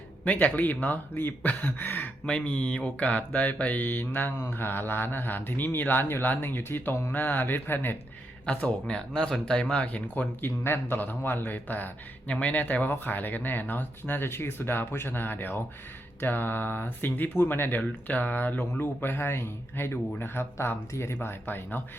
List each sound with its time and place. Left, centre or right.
0.3 s speech: left
2.2 s speech: centre
8.4 s speech: centre
10.4 s speech: left